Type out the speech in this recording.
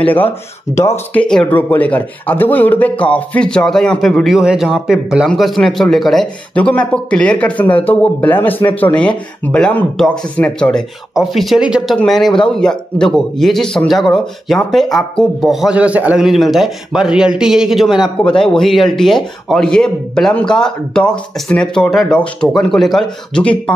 मिलेगा डॉग्स के air drop को लेकर। अब देखो यूट्यूब पे काफी ज्यादा यहाँ पे वीडियो है जहाँ पे ब्लम का स्नैपशॉट लेकर है। देखो मैं आपको क्लियर कट समझा देता हूँ, वो ब्लम स्नैपशॉट नहीं है, Blum dogs snapshot है। ऑफिशियली जब तक मैं नहीं बताऊँ, या देखो ये चीज समझा करो, यहाँ पे आपको बहुत जगह से अलग न्यूज मिलता है, पर रियलिटी यही कि जो मैंने आपको बताया वही रियलिटी है। और ये ब्लम का डॉग्स स्नैपशॉट है, डॉग्स टोकन को लेकर, जो कि